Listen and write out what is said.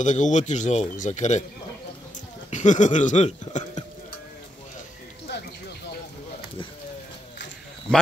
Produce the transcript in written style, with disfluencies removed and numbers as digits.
Da ga uvatiš za ovo, za kare. Razumeš? Ma.